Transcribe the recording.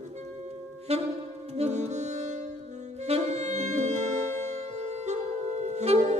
(no speech)